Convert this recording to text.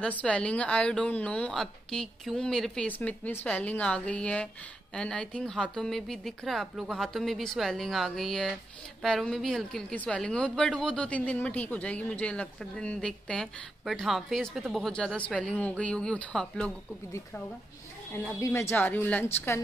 Swelling, I don't know आपकी क्यों मेरे फेस में इतनी स्वेलिंग आ गई है। And I think हाथों में भी दिख रहा है आप लोगों को, हाथों में भी स्वेलिंग आ गई है, पैरों में भी हल्की हल्की स्वेलिंग है, बट वो 2-3 दिन में ठीक हो जाएगी मुझे लगता है, देखते हैं। बट हाँ, फेस पे तो बहुत ज़्यादा स्वेलिंग हो गई होगी, वो तो आप लोगों को भी दिख रहा होगा। एंड अभी मैं जा रही हूँ लंच करने।